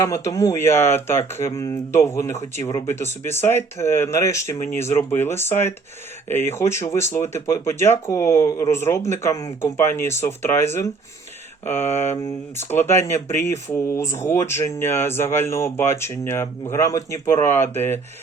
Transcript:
Саме тому я так довго не хотів робити собі сайт. Нарешті мені зробили сайт. І хочу висловити подяку розробникам компанії SoftRizen. Складання бріфу, узгодження загального бачення, грамотні поради.